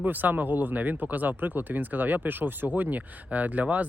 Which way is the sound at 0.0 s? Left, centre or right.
Right.